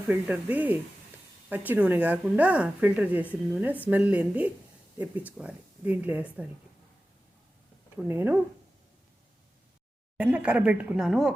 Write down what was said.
ఫిల్టర్ది పచ్చి నూనె కాకుండా ఫిల్టర్ చేసిన నూనె స్మెల్ లేనిది తెప్పించుకోవాలి దీంట్లో వేస్తానికి. ఇప్పుడు నేను వెన్న కరబెట్టుకున్నాను.